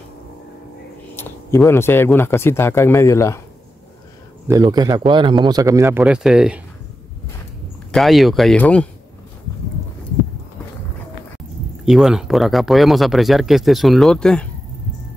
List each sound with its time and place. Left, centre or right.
1.1 s speech: centre
4.5 s a man's voice: centre
7.9 s speech: centre
11.8 s speech: centre